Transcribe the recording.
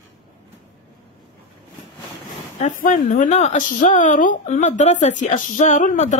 عفوا، هنا أشجار المدرسة، أشجار المدرسة.